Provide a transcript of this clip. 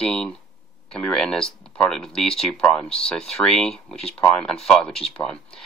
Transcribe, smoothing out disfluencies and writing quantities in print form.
Can be written as the product of these two primes, so 3, which is prime, and 5, which is prime.